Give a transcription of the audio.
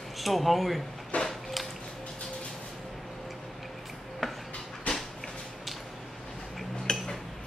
So hungry.